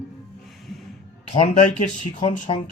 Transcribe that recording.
থর্নডাইকের শিখন।